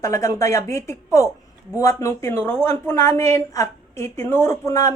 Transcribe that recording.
Talagang diabetic po. Buhat nung tinuruan po namin at itinuro po namin.